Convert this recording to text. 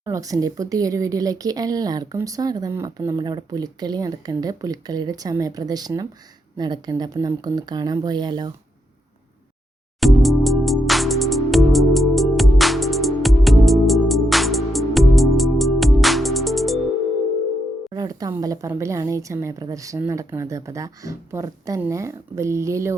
വ്ളോഗ്സിന്റെ പുതിയൊരു വീഡിയോയിലേക്ക് എല്ലാവർക്കും സ്വാഗതം. അപ്പം നമ്മുടെ അവിടെ പുലിക്കളി നടക്കുന്നുണ്ട്. പുലിക്കളിയുടെ ചമയ പ്രദർശനം നടക്കുന്നുണ്ട്. അപ്പം നമുക്കൊന്ന് കാണാൻ പോയാലോ. അവിടെ അവിടുത്തെ അമ്പലപ്പറമ്പിലാണ് ഈ ചമയ പ്രദർശനം നടക്കുന്നത്. അപ്പോൾ അതാ പുറത്ത് തന്നെ വലിയ.